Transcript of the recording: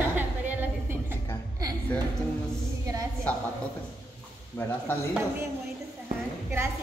Para ir a la oficina. Chica, se ven unos zapatotes, ¿verdad? Están lindos. Están bien bonitos, ajá. Gracias.